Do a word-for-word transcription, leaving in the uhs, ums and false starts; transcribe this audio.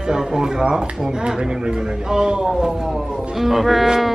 Cell phones off. Phones be ringing, ringing, ringing. Oh. Bro.